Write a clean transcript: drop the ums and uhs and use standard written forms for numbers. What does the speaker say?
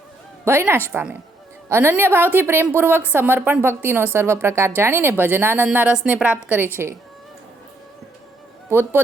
ભય નાશ પામે. અનન્ય ભાવથી પ્રેમપૂર્વક સમર્પણ ભક્તિનો સર્વ પ્રકાર જાણીને ભજનાનંદના રસને પ્રાપ્ત કરે છે. પોતપોતાના.